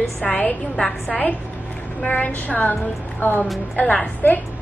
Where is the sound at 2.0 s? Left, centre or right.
Left.